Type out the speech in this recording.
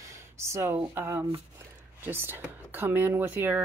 So just come in with your